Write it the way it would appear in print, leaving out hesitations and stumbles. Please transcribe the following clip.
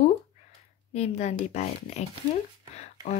Nehme dann die beiden Ecken und